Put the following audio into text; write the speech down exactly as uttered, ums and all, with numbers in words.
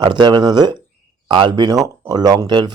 അടുത്ത വരുന്നത് albino long tail.